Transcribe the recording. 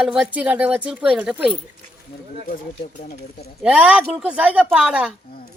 వాళ్ళు వచ్చిరంటే వచ్చిర్రు, పోయినంటే పోయిండ్రు. మీరు గ్లూకోజ్ పెట్టి ఎప్పుడైనా పెడతారా? ఏ గ్లూకోజ్ ఇక పాడా.